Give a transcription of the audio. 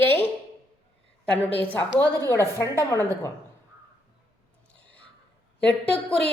தன்னுடைய சகோதரியோட ஃப்ரெண்டை மணந்துக்குவான். 8க்குரிய.